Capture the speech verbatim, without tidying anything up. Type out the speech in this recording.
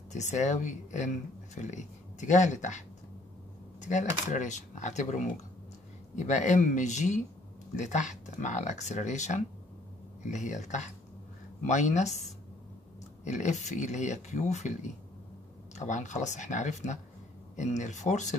تساوي M في ال A. اتجاه لتحت، اتجاه ال acceleration، هعتبره موجب، يبقى m g لتحت مع ال acceleration اللي هي لتحت minus ال F E اللي هي Q في ال E. طبعا خلاص إحنا عرفنا ان ال force.